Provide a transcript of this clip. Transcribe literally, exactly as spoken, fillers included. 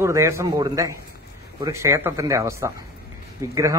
ദേവസ്വം ബോർഡിന്റെ ഒരു ക്ഷേത്രത്തിന്റെ അവസ്ഥ. വിഗ്രഹം.